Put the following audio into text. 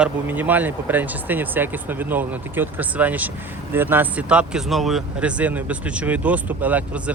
Був мінімальний, по передній частині все якісно відновлено. Такі от красивенніші 19 тапки з новою резиною, безключовий доступ, електродзеркала.